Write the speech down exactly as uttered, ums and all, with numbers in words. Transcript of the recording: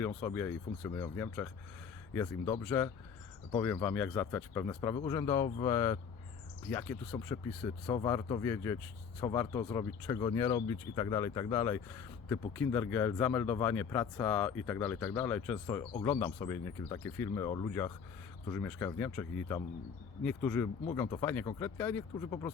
Sobie i funkcjonują w Niemczech. Jest im dobrze. Powiem Wam, jak załatwiać pewne sprawy urzędowe, jakie tu są przepisy, co warto wiedzieć, co warto zrobić, czego nie robić i tak dalej, i tak dalej. Typu Kindergeld, zameldowanie, praca i tak dalej, i tak dalej. Często oglądam sobie niekiedy takie filmy o ludziach, którzy mieszkają w Niemczech i tam niektórzy mówią to fajnie, konkretnie, a niektórzy po prostu